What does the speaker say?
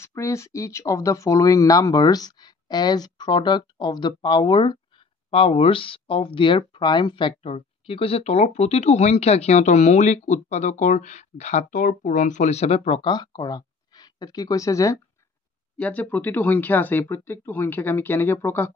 Express each of the following numbers as product of the powers of their prime factor. কি কৈছে? তলৰ প্ৰতিটো সংখ্যাক সিহঁতৰ মৌলিক উৎপাদকৰ ঘাতৰ পূৰণফল হিচাপে প্ৰকাশ কৰা। ইয়াত কি কৈছে যে ইয়াত যে প্ৰতিটো সংখ্যা আছে, এই প্ৰত্যেকটো সংখ্যাক আমি কেনেকৈ প্ৰকাশ